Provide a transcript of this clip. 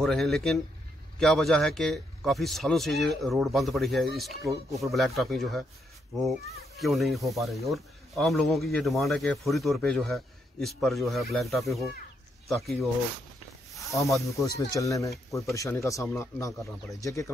हो रहे हैं, लेकिन क्या वजह है कि काफ़ी सालों से ये रोड बंद पड़ी है, इसके ऊपर ब्लैक टॉपिंग जो है वो क्यों नहीं हो पा रही है। और आम लोगों की ये डिमांड है कि फौरी तौर पे जो है इस पर जो है ब्लैक टॉपिंग हो, ताकि जो आम आदमी को इसमें चलने में कोई परेशानी का सामना ना करना पड़े। जेके।